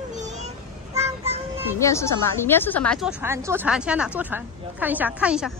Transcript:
里面是什么？里面是什么？坐船，坐船，亲爱的，坐船，看一下，看一下。